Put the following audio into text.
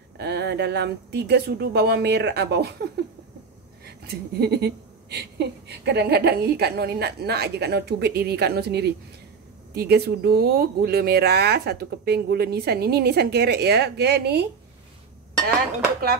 Dalam 3 sudu bawang merah, bawang. Kadang-kadang ni Kak Noh ni nak aje Kak Noh cubit diri Kak Noh sendiri. 3 sudu gula merah, 1 keping gula nisan. Ini nisan kerek ya. Okey ni. Dan untuk kelapa.